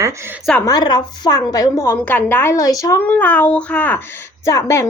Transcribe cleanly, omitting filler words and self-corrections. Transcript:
สามารถรับฟังไปพร้อมๆกันได้เลยช่องเราค่ะ จะแบ่ง